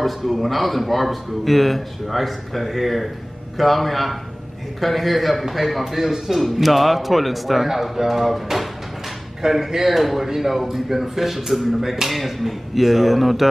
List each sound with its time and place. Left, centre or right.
0.0 s a man's voice: centre
9.4 s speech: centre
9.8 s a man's voice: centre